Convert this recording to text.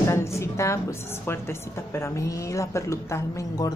Talcita pues es fuertecita, pero a mí la Perlutal me engorda.